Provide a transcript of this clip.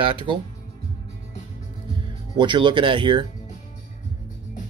Tactical. What you're looking at here.